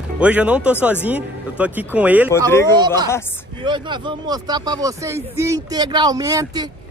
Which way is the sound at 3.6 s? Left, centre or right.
Centre.